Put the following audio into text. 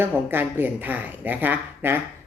รื่องของการเปลี่ยนถ่ายนะคะนะ